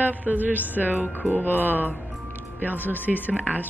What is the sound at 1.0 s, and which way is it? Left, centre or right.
Mantra, left.